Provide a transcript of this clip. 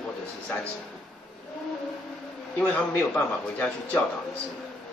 或者是30户，因为他们没有办法回家去教导伊斯兰。